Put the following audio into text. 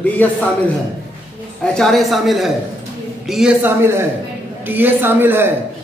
BS शामिल है, HRA शामिल है, DA शामिल है, TA शामिल है।